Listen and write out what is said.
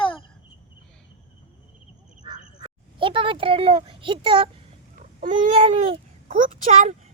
हे पहा मित्रांनो, इथं मुंग्यांनी खूप छान.